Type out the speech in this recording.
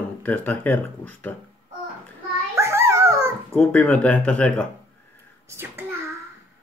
Mutta herkusta. Kumpi me tehtäis eka? Suklaa.